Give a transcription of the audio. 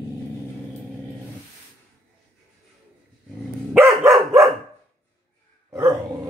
(no speech)